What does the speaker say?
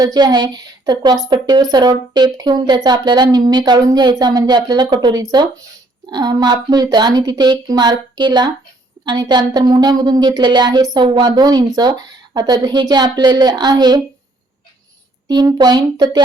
जे आहे तर क्रॉसपट्टीवर सरळ टेप ठेवून त्याचा आपल्याला निम्मे काढून घ्यायचा, म्हणजे आपल्याला कटोरीचं माप मिळतं. आणि तिथे एक मार्क केला आणि त्यानंतर मुंढ्यामधून घेतलेले आहे 2.25 इंच. आता हे जे आपल्याला आहे 3 पॉईंट, तर ते.